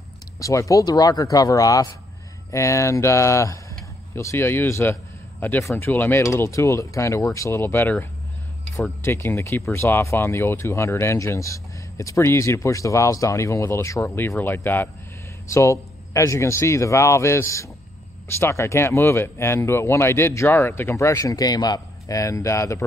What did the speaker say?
So I pulled the rocker cover off, and you'll see I use a different tool. I made a little tool that kind of works a little better for taking the keepers off on the 0200 engines. It's pretty easy to push the valves down, even with a little short lever like that. So as you can see, the valve is stuck. I can't move it. And when I did jar it, the compression came up, and the